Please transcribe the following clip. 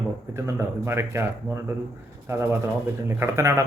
പറ്റുന്നുണ്ടോ? ഈ മരക്കാർ എന്ന് പറഞ്ഞിട്ടൊരു കഥാപാത്രം അവൻ പറ്റുന്നില്ല. കടത്തനാടൻ.